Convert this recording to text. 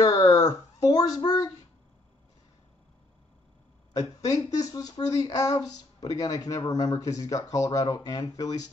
Forsberg. I think this was for the Avs, but again, I can never remember because he's got Colorado and Philly.